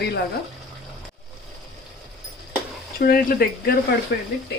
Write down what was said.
ఇలాగా చూడండి, ఇట్లా దగ్గర పడిపోయింది.